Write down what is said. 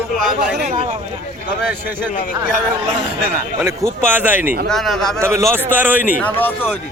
তবে শেষের দিকে কি হবে বলা যাবে না। মানে খুব পাওয়া যায়নি। না, না, তবে লস তো আর হয়নি। না, লস হয়নি।